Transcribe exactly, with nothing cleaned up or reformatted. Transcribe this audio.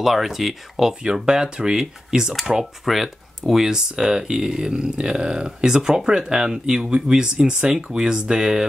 Polarity of your battery is appropriate with uh, uh, is appropriate and with in sync with the.